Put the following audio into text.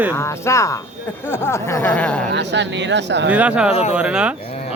আশা আশা নিরাশা। নিরাশা হয়ে যেতে পারে না।